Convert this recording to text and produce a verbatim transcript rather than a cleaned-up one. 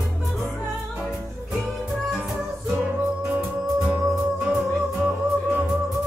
Que traz azul.